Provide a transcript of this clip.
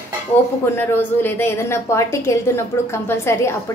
ఓపుకున్న రోజు లేదా ఏదన్నా పార్టీకి వెళ్తున్నప్పుడు కంపల్సరీ అప్పుడు.